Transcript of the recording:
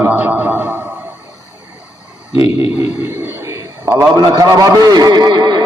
কি ভালো হবে না খারাপ হবে?